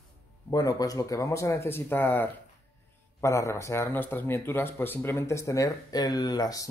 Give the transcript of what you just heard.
Bueno, pues lo que vamos a necesitar para rebasear nuestras miniaturas, pues simplemente es tener las